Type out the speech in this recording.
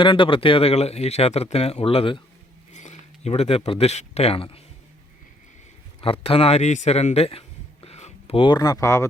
രണ്ട് പ്രത്യേകതകൾ ഈ ക്ഷേത്രത്തിന് ഉള്ളത് ഇവിടുത്തെ പ്രതിഷ്ഠയാണ്. അർദ്ധനാരീശ്വരന്റെ പൂർണ്ണ ഭാവ.